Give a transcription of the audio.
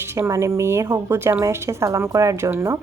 মানে মেয়ের হব্বু জামাই আসছে সালাম করার জন্য।